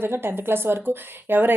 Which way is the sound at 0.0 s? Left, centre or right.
Right.